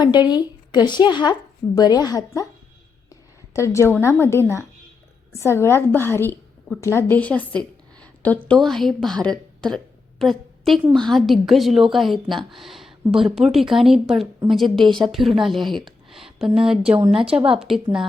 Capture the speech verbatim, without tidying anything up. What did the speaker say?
मंडळी, कसे आहात? बरे आहात ना? तर जेवणामध्ये ना सगळ्यात भारी कुठला देश असेल तर तो आहे भारत. तर प्रत्येक महादिग्गज लोक आहेत ना, भरपूर ठिकाणी प म्हणजे देशात फिरून आले आहेत, पण जेवणाच्या बाबतीत ना.